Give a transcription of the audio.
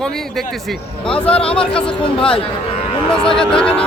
কমই দেখতেছি। বাজার আমার কাছে কম ভাই, অন্য জায়গায় দেখেন।